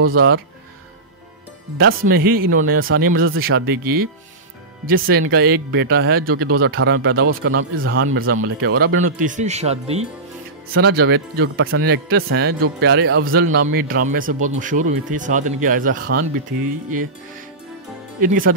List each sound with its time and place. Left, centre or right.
1.8 s speech: right
18.2 s speech: right